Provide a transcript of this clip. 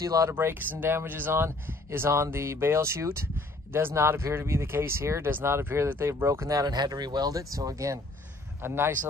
See a lot of breaks and damages on is on the bale chute. It does not appear to be the case here. It does not appear that they've broken that and had to reweld it. So again, a nice